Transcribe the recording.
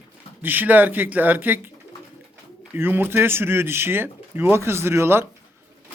Dişili erkekli, erkek yumurtaya sürüyor dişiyi. Yuva kızdırıyorlar.